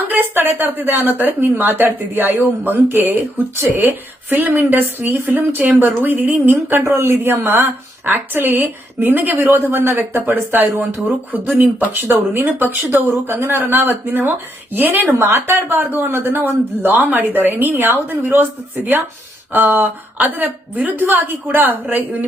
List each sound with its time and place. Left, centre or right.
0.0 s speech: right
19.5 s speech: right